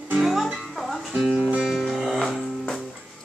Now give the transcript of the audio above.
Go on, go on.